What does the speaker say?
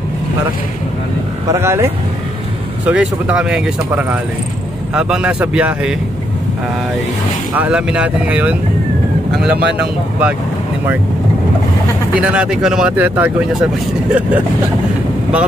Paracale? So guys, pupunta kami ngayon guys ng Paracale. Habang nasa biyahe, ay aalamin natin ngayon ang laman ng bag ni Mark. Tingnan natin kung ano mga tinatago niya sa bag. Baka